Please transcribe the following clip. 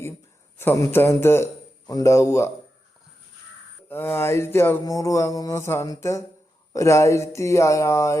സംസ്ഥാനത്ത് ഉണ്ടാവുക. 1600 വാങ്ങുന്ന സ്ഥാനത്ത് ഒരു 1000.